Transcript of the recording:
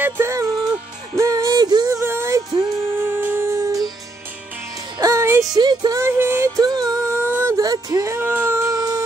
てもないぐらいと愛した人だけを。